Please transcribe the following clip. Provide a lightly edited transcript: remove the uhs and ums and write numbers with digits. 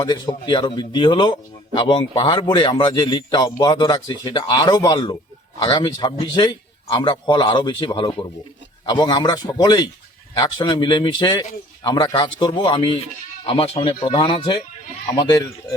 আমাদের শক্তি আরও বৃদ্ধি হলো এবং পাহাড়পুরে আমরা যে লিডটা অব্যাহত রাখছি সেটা আরও বাড়লো। আগামী 26-এই আমরা ফল আরও বেশি ভালো করব এবং আমরা সকলেই একসঙ্গে মিলেমিশে আমরা কাজ করব। আমার সামনে প্রধান আছে আমাদের।